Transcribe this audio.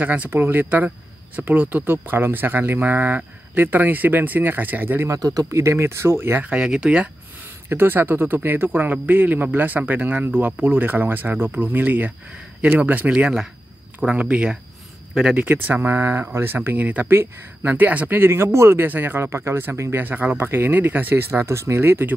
Misalkan 10 liter 10 tutup, kalau misalkan 5 liter ngisi bensinnya kasih aja 5 tutup Idemitsu ya, kayak gitu ya. Itu satu tutupnya itu kurang lebih 15 sampai dengan 20 deh kalau nggak salah, 20 mili ya. Ya 15 milian lah kurang lebih ya. Beda dikit sama oli samping ini, tapi nanti asapnya jadi ngebul biasanya kalau pakai oli samping biasa. Kalau pakai ini dikasih 100 mili,